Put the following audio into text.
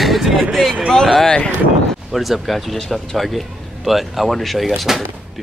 What do you think, bro? All right. What is up, guys? We just got to Target, but I wanted to show you guys something.